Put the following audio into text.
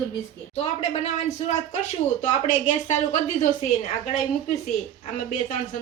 Biscuit. તો આપણે બનાવવાની શરૂઆત કરશું. તો આપણે ગેસ ચાલુ કરી દીધો છે અને આ કઢાઈ મૂક્યું છે. આમાં 2-3.